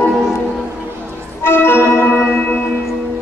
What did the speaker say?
(no speech)